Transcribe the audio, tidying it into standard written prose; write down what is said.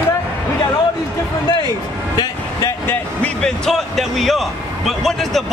That? We got all these different names that we've been taught that we are. But what does the